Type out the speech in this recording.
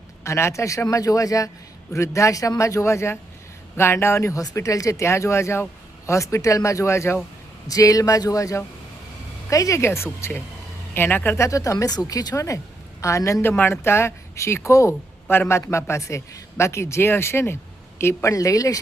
અનાથ આશ્રમમાં જોવા જા, વૃદ્ધાશ્રમમાં જોવા જા, ગાંડાઓની હોસ્પિટલ છે ત્યાં જોવા જાઓ, હોસ્પિટલમાં જોવા જાઓ, જેલમાં જોવા જાઓ, કઈ જગ્યાએ સુખ છે? એના કરતાં તો તમે સુખી છો ને. આનંદ માણતા શીખો પરમાત્મા પાસે. બાકી જે હશે ને એ પણ લઈ લેશે.